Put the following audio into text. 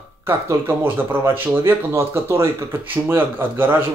как только можно права человека, но от которой, как от чумы, отгораживается.